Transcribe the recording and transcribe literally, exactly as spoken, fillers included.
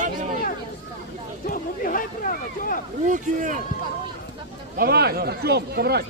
Тём, убегай право, Тём! Руки! Давай, Артем, забрать.